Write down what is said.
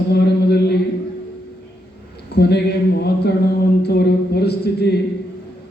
ಸಮಾರಂಭದಲ್ಲಿ ಕೊನೆಗೆ ಮಾತಾಡುವಂಥವರ ಪರಿಸ್ಥಿತಿ.